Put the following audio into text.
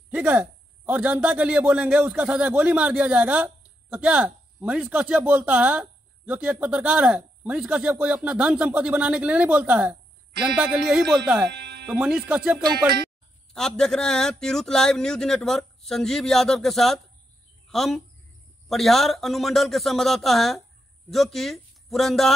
ठीक है, और जनता के लिए बोलेंगे उसका सजा गोली मार दिया जाएगा। तो क्या मनीष कश्यप बोलता है, जो कि एक पत्रकार है, मनीष कश्यप कोई अपना धन संपत्ति बनाने के लिए नहीं बोलता है, जनता के लिए ही बोलता है। तो मनीष कश्यप के ऊपर भी आप देख रहे हैं Tirhut live news network Sanjeev Yadav के साथ। हम परिहार अनुमंडल के संवाददाता हैं, जो कि पुरंदा।